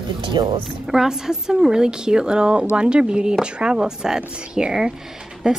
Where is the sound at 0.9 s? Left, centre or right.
Centre.